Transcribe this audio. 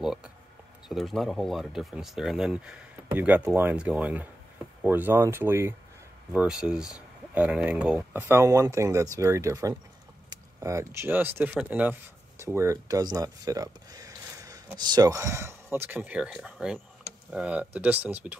Look. So there's not a whole lot of difference there. And then you've got the lines going horizontally versus at an angle. I found one thing that's very different, just different enough to where it does not fit up. So let's compare here, right? The distance between